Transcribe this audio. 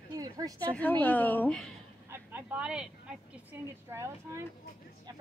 Dude, her stuff's Hello. Amazing. I bought it. My skin gets dry all the time.